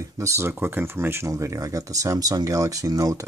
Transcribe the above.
This is a quick informational video. I got the Samsung Galaxy Note